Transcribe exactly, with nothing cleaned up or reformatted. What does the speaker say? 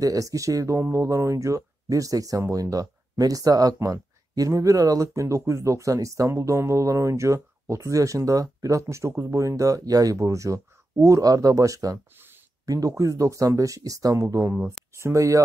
Eskişehir doğumlu olan oyuncu, bir seksen boyunda. Melisa Akman, yirmi bir Aralık bin dokuz yüz doksan İstanbul doğumlu olan oyuncu, otuz yaşında, bir altmış dokuz boyunda, Yay burcu. Uğur Arda Başkan, bin dokuz yüz doksan beş İstanbul doğumlu. Sümeyye